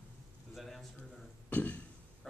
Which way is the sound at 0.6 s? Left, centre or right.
Centre.